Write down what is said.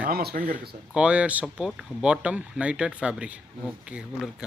ஆமாம், ஸ்விங் இருக்குது sir. Coir support bottom knitted fabric. Okay, இவ்வளோ இருக்கா?